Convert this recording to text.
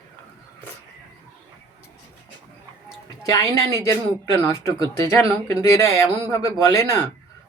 চাই না নিজের মুখটা নষ্ট করতে, জানো, কিন্তু এরা এমনভাবে বলে না।